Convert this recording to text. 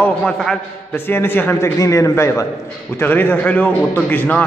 مال فحل، بس هي نثيه احنا متأكدين لين مبيضه، وتغريدها حلو وتطق جناح.